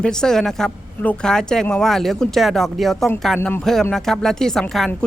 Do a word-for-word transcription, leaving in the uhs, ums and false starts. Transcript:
เพรสเซอร์นะครับ ลูกค้าแจ้งมาว่าเหลือกุญแจดอกเดียวต้องการนำเพิ่มนะครับ และที่สำคัญกุ